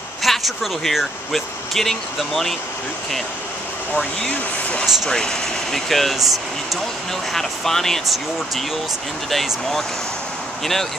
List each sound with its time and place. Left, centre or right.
0.2 s speech: centre
4.3 s speech: left
5.1 s speech: centre
7.3 s speech: centre
10.6 s speech: centre